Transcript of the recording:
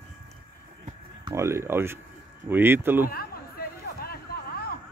Olha aí, o Ítalo.